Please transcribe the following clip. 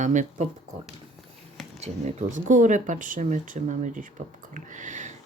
Mamy popcorn. Idziemy tu z góry, patrzymy, czy mamy gdzieś popcorn.